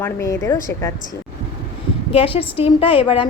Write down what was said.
আমার মেয়েদেরও শেখাচ্ছি। গ্যাসের স্টিমটা এবারে আমি